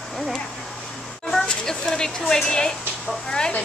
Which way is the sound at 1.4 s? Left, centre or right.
Centre.